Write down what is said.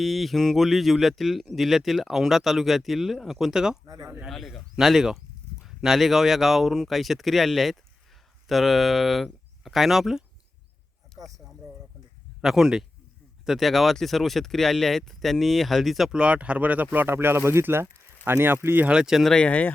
हिंगोली जिल्ह्यातील औंढा तालुक्यातील कोणतं गाव? नालेगाव. नालेगाव या गावावरून काही शेतकरी आलेले आहेत. तर काय नाव आपलं? राखोंडे. तर त्या गावातले सर्व शेतकरी आलेले आहेत. त्यांनी हळदीचा प्लॉट, हरभऱ्याचा प्लॉट आपल्याला बघितला आणि आपली हळद चंद्राई आहे.